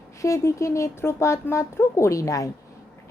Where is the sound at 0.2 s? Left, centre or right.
Left.